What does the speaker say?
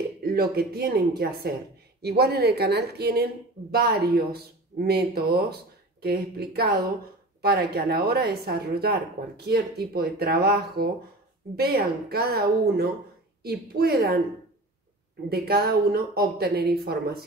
Lo que tienen que hacer. Igual en el canal tienen varios métodos que he explicado para que a la hora de desarrollar cualquier tipo de trabajo vean cada uno y puedan de cada uno obtener información.